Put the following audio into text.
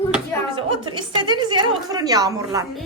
Bize otur. İstediğiniz yere oturun Yağmur'la.